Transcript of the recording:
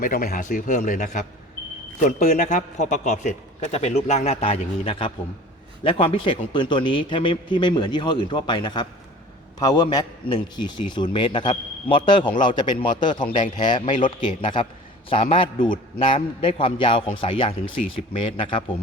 ไม่ต้องไปหาซื้อเพิ่มเลยนะครับ ส่วนปืนนะครับ พอประกอบเสร็จก็จะเป็นรูปร่างหน้าตาอย่างนี้นะครับผม และความพิเศษของปืนตัวนี้ที่ไม่เหมือนยี่ห้ออื่นทั่วไปนะครับ Power Max 1-40 เมตรนะครับ มอเตอร์ของเราจะเป็นมอเตอร์ทองแดงแท้ไม่ลดเกรดนะครับ สามารถดูดน้ำได้ความยาวของสายยางถึง 40 เมตรนะครับผม